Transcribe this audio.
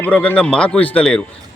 పూర్వకంగా మాకు ఇస్తలేరు.